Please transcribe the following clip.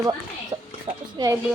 Subscriber.